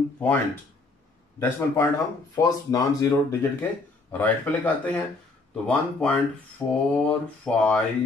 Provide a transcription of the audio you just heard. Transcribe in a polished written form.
Point, decimal point हम first non zero digit के right पे लगाते हैं, तो 1.45।